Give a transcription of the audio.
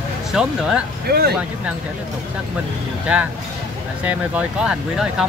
Sớm nữa, cơ quan chức năng sẽ tiếp tục xác minh điều tra xem coi có hành vi đó hay không.